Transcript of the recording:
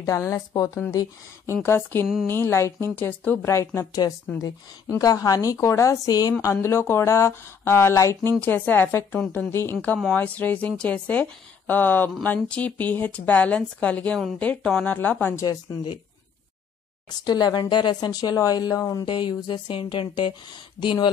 Dullness పోతుంది, ఇంకా స్కిన్ని లైట్నింగ్ చేస్తూ బ్రైట్న్ అప్ చేస్తుంది. ఇంకా హనీ కూడా సేమ్, అందులో కూడా లైట్నింగ్ చేసే ఎఫెక్ట్ ఉంటుంది. ఇంకా మాయిశ్చరైజింగ్ చేసే మంచి pH balance కలిగే ఉంటే టోనర్లా పనిచేస్తుంది. Next lavender essential ఆయిల్లో ఉండే యూజెస్ ఏంటంటే దీనివల్ల